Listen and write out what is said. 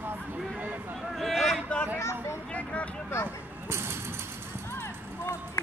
Nee, David, volgende keer krijg je hem wel.